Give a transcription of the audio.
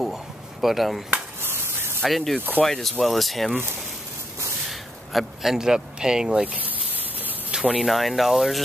But I didn't do quite as well as him. I ended up paying like $29 or